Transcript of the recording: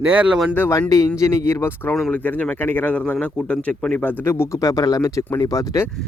நேரில் வந்து வண்டி engine, gear box, crown உங்களுக்கு தெரிஞ்ச மெக்கானிக் யாராவது இருந்தாங்கன்னா கூட்டு வந்து செக் பண்ணி பார்த்துட்டு, புக்கு பேப்பர் எல்லாமே செக் பண்ணி பார்த்துட்டு.